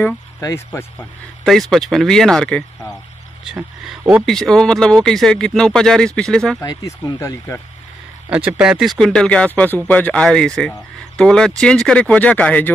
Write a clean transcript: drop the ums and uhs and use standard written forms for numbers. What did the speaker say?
हो? 2355। 2355 VNR के। हाँ। अच्छा, वो पीछे वो मतलब वो कैसे कितना उपज आ रही है पिछले साल? 35 कुंटल एकड़। अच्छा, 35 क्विंटल के आसपास उपज आ रही से। हाँ। तो ओला चेंज करे के वजह का है जो?